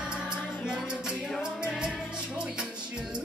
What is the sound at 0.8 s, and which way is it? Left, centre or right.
Music, centre.